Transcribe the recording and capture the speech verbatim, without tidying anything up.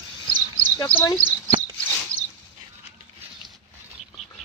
چک منی۔